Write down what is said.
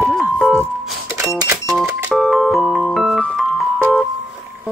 Yeah.